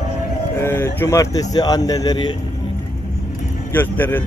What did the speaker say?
Cumartesi anneleri gösterildi.